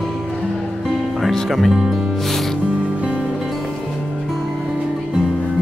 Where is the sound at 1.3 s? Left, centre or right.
Centre.